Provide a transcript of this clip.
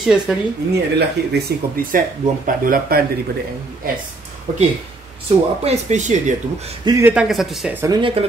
Sekali, ini adalah Head Racing Complete Set 2428 daripada NES. Okay, so apa yang special dia tu, dia didatangkan satu set. Selalunya kalau